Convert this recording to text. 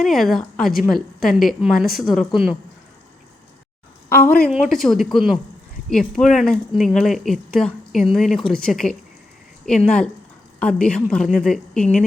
അതാ അജ്മൽ തന്റെ മനസ്സ് തുറക്കുന്നു. അവർ എങ്ങോട്ട് ചോദിക്കുന്നു, എപ്പോഴാണ് നിങ്ങൾ എത്തുക എന്നതിനെക്കുറിച്ചൊക്കെ. എന്നാൽ അദ്ദേഹം പറഞ്ഞത് ഇങ്ങനെ.